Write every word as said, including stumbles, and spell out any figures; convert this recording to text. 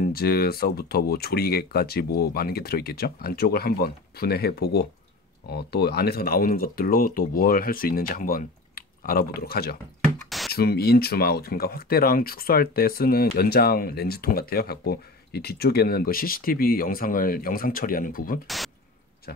렌즈서부터 뭐 조리개까지 뭐 많은 게 들어있겠죠. 안쪽을 한번 분해해 보고 어, 또 안에서 나오는 것들로 또 뭘 할 수 있는지 한번 알아보도록 하죠. Zoom in, zoom out, 그러니까 확대랑 축소할 때 쓰는 연장 렌즈통 같아요. 갖고 이 뒤쪽에는 그 씨씨티비 영상을 영상 처리하는 부분. 자,